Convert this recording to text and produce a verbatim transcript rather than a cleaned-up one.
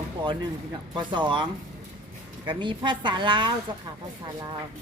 ปหนึ่งพี่น้องปสอง ก็มีภาษาลาวเจ้าค่ะภาษาลาว